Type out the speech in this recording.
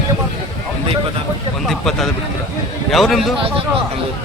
1.20 ಆದ್ರೆ ಬಿಡ್ತೀರಾ? ಯಾವ ನಿಮ್ಮದು? ನಮ್ಮದು.